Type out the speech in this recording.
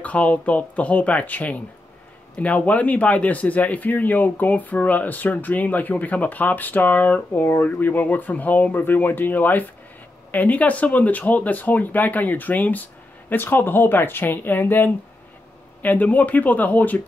Called the holdback chain. And now what I mean by this is that if you're, you know, going for a certain dream, like you want to become a pop star, or you want to work from home, or whatever you want to do in your life, and you got someone that's holding you back on your dreams, it's called the holdback chain. And the more people that hold you